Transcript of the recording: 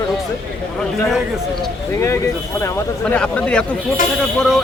ঢুকছে, ভেঙে গেছে। মানে আমাদের মানে আপনাদের এত ফোর্স থাকার পরেও।